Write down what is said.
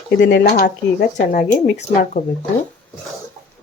ಇದನ್ನೆಲ್ಲ ಹಾಕಿ ಈಗ ಚೆನ್ನಾಗಿ ಮಿಕ್ಸ್ ಮಾಡ್ಕೋಬೇಕು.